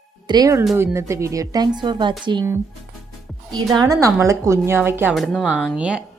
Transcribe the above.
ഇത്രയേ ഉള്ളൂ ഇന്നത്തെ video. Thanks for watching. ഇതാണ് നമ്മൾ കുഞ്ഞാവയ്ക്ക് അവിടുന്ന് വാങ്ങിയ.